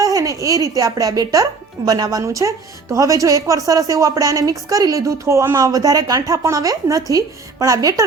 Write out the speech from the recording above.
રહે ને એ રીતે આપણે આ બેટર બનાવવાનું છે. તો હવે જો એકવાર સરસ એવું આપણે આને મિક્સ કરી લીધું, થોડું આમાં વધારે ગાંઠા પણ હવે નથી, પણ આ બેટર.